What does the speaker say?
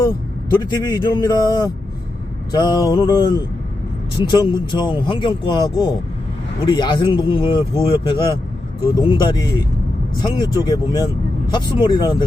도리TV 이준호입니다. 자, 오늘은 진천군청 환경과하고 우리 야생동물보호협회가 그 농다리 상류 쪽에 보면 합수몰이라는 데가